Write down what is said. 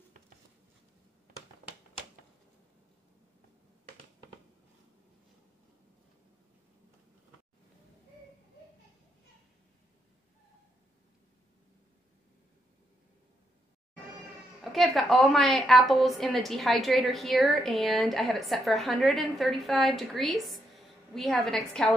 Okay, I've got all my apples in the dehydrator here, and I have it set for 135 degrees. We have an Excalibur.